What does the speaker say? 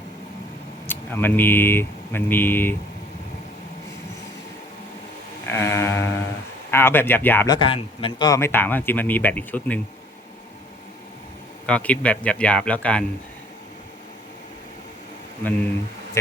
มันมี เอาแบบหยาบๆแล้วกัน มันก็ไม่ต่างมากจริงมันมีแบตอีกชุดหนึ่ง ก็คิดแบบหยาบๆแล้วกัน มันจะ